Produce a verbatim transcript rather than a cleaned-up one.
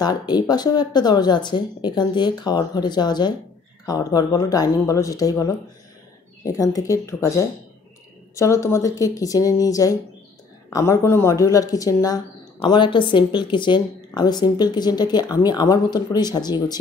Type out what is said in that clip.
তার এই পাশেও একটা দরজা আছে, এখান দিয়ে খাওয়ার ঘরে যাওয়া যায়। খাওয়ার ঘর বলো, ডাইনিং বলো, যেটাই বলো, এখান থেকে ঢোকা যায়। চলো তোমাদেরকে কিচেনে নিয়ে যাই। আমার কোনো মডিউলার কিচেন না, আমার একটা সিম্পল কিচেন। আমি সিম্পল কিচেনটাকে আমি আমার মতন করেই সাজিয়ে গুছিয়ে।